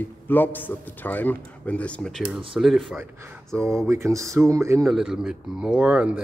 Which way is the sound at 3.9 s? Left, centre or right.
Right.